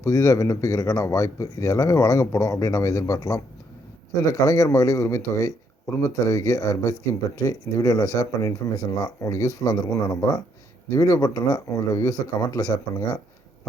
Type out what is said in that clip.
புதிதாக விண்ணப்பிக்கிறதுக்கான வாய்ப்பு, இது எல்லாமே வழங்கப்படும் அப்படின்னு நம்ம எதிர்பார்க்கலாம். ஸோ இந்த கலைஞர் மகளிர் உரிமைத் தொகை குடும்பத் தலைவிக்கு 1000 ரூபாய் ஸ்கீம் பற்றி இந்த வீடியோவில் ஷேர் பண்ண இன்ஃபர்மேஷன்லாம் உங்களுக்கு யூஸ்ஃபுல்லாக இருந்திருக்கும்னு நான் நம்புகிறேன். இந்த வீடியோ பற்றின உங்களோட வியூஸை கமெண்ட்டில் ஷேர் பண்ணுங்கள்.